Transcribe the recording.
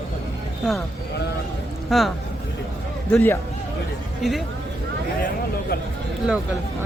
దుల్యా. ఇది లోకల్.